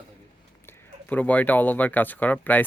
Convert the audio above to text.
পুরো বডিটা all over কাজ করা। প্রাইস।